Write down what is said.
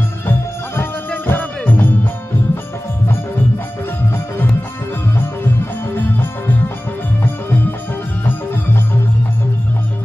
(no speech)